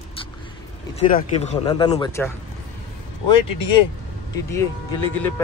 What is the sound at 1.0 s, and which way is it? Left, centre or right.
Speech, centre.